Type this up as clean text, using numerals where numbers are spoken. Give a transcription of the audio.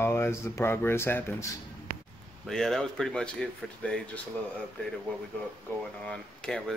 All as the progress happens. But yeah, that was pretty much it for today. Just a little update of what we got going on. Can't really